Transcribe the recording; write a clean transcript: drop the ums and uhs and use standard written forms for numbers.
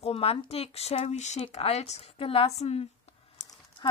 Romantik, Shabby Chic alt gelassen.